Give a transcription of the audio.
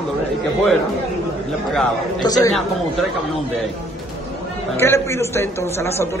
Y que fuera, le pagaba. Entonces, él tenía como 3 camiones de ahí. ¿Qué le pide usted entonces a las autoridades?